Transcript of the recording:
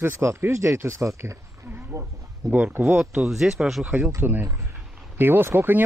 Складки. Видишь, диоритовые складки? В горку. Вот тут, здесь проходил туннель. И его сколько не